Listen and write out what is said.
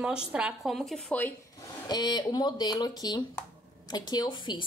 Mostrar como que foi o modelo aqui que eu fiz.